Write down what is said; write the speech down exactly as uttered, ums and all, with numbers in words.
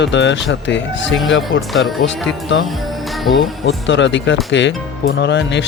সূর্যোদয়ের সাথে সিঙ্গাপুর তার অস্তিত্ব ও উত্তরাধিকারকে পুনরায়।